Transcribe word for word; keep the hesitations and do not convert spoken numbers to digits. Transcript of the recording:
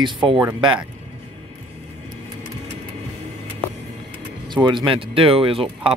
Forward and back. So what it's meant to do is it'll pop.